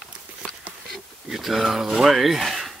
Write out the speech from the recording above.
Get that out of the way.